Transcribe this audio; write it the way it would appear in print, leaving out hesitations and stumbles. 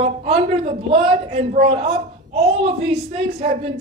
Under the blood and brought up. All of these things have been